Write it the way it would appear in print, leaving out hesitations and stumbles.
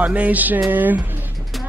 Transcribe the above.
Nation.